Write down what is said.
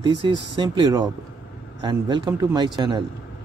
This is Simply Rob and welcome to my channel.